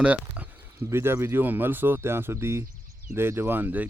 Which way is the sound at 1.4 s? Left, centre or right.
Right.